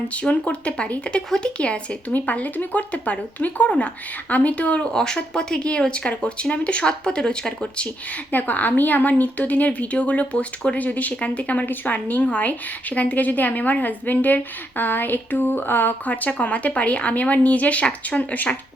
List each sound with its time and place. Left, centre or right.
0.1 s speech: centre
8.3 s a woman's voice: left